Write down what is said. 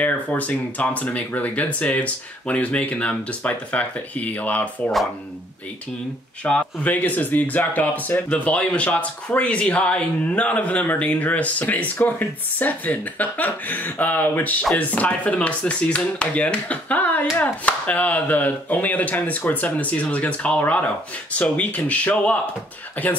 Forcing Thompson to make really good saves when he was making them, despite the fact that he allowed 4 on 18 shots. Vegas is the exact opposite. The volume of shots crazy high. None of them are dangerous. They scored 7, which is tied for the most this season again. Yeah. The only other time they scored 7 this season was against Colorado. So we can show up against